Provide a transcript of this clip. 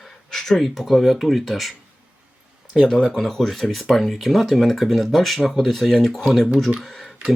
Що і по клавіатурі теж. Я далеко знаходжуся від спальної кімнати, в мене кабінет далі знаходиться, я нікого не буджу тим.